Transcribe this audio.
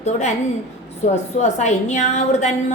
തുടൻ സ്വസ്വസൈന്യാവൃതന്മാ.